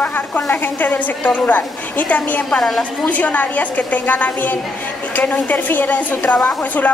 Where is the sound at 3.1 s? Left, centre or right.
Left.